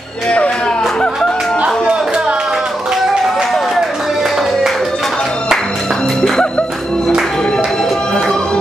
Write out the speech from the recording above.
Yeah.